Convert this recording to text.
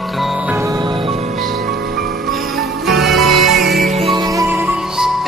Ghost. My weakness.